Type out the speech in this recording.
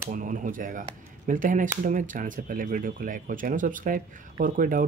Phone on हो जाएगा। मिलते हैं नेक्स्ट वीडियो में। जाने से पहले वीडियो को लाइक और चैनल सब्सक्राइब, और कोई डाउट।